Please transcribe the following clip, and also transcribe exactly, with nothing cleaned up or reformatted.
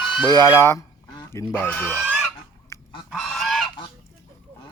เบื่อเหรอ กินบ่อยเบื่อ